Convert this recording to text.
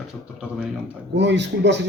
60-70টা তো মিনিমাম থাকবে। কোনো স্কুল বাসে।